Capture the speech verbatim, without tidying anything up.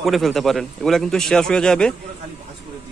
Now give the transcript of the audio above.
করে ফেলতে পারেন। এগুলো কিন্তু শেষ হয়ে যাবে।